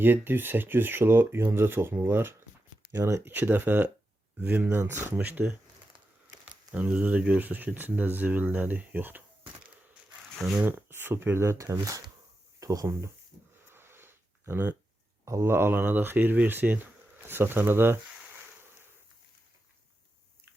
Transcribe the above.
700-800 kilo yonca toxumu var. Yəni iki dəfə vimdən çıxmışdı. Yəni özünüz də görürsünüz ki, içində zibil nədir? Yoxdur. Yəni superdə təmiz toxumdur. Yəni Allah alana da xeyir versin, satana da.